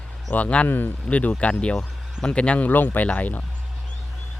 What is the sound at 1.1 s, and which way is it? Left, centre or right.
Speech, left.